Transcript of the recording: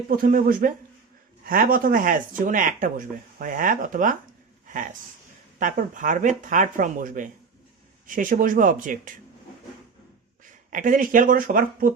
প্রথমে বসবে, হ্যাভ অথবা হ্যাজ, যে কোনো একটা বসবে, হয় হ্যাভ অথবা হ্যাজ। তারপর ভার্বের থার্ড ফর্ম বসবে, শেষে বসবে অবজেক্ট। একটা জিনিস খেয়াল করো, সবার।